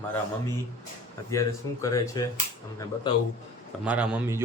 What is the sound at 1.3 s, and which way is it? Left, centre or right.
Speech, centre.